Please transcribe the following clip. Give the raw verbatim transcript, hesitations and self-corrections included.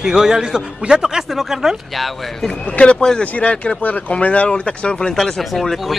Digo, ya listo. Pues ya tocaste, ¿no, carnal? Ya, güey. ¿Qué le puedes decir a él? ¿Qué le puedes recomendar ahorita que se va a enfrentar a ese público?